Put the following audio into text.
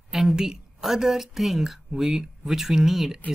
And the other thing which we need is